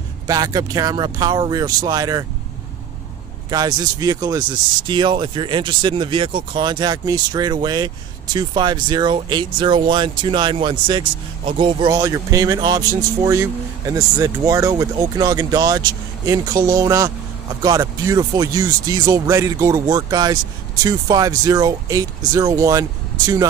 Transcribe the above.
Backup camera, power rear slider. Guys, this vehicle is a steal. If you're interested in the vehicle, contact me straight away, 250-801-2916. I'll go over all your payment options for you. And this is Eduardo with Okanagan Dodge in Kelowna. I've got a beautiful used diesel ready to go to work, guys. 250-801-29.